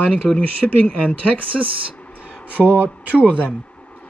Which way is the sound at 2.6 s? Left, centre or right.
Centre.